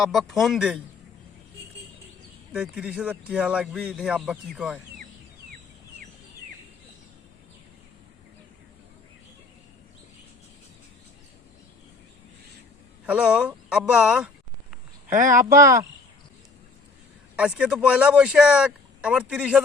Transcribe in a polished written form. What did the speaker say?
আব্বা ফোন দেই, দেই 30,000 টিহা লাগবি, দেই আব্বা কি কয়। হ্যালো আব্বা। হ্যাঁ আব্বা। আজকে তো পয়লা বৈশাখ, আমার 30,000।